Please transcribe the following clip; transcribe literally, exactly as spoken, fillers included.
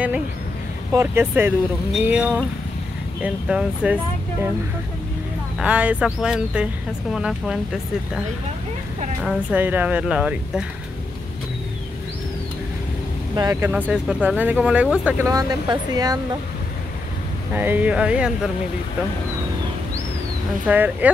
Porque se durmió. Entonces, eh, ah, esa fuente, es como una fuentecita. Vamos a ir a verla ahorita. Para que no se despertara. Ni como le gusta que lo anden paseando. Ahí va bien dormidito. Vamos a ver.